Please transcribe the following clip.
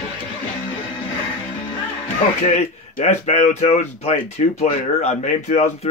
Okay, that's Battletoads playing two-player on MAME 2003.